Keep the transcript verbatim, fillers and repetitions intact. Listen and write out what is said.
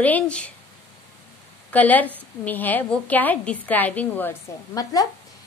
Orange colour में है वो क्या है, डिस्क्राइबिंग वर्ड्स है। मतलब।